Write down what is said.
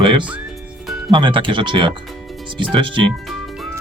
Players. Mamy takie rzeczy jak spis treści,